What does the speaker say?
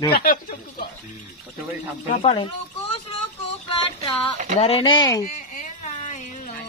Apa le? Sluku-sluku bathok. Darene. Ela elo.